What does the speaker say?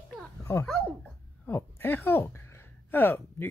Oh, Hulk. Oh, and Hulk. Oh,